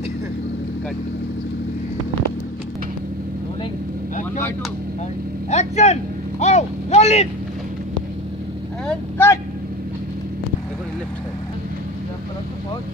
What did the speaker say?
Cut. Rolling. 1 by 2. Action. Out. Rolling. And cut. देखो, left है।